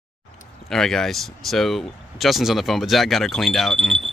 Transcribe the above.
All right, guys. So Justin's on the phone, but Zach got her cleaned out, and